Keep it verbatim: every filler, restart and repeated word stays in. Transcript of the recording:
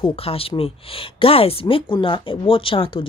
Catch me. Guys, make una watch out to the.